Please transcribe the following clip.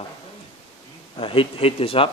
heat this up.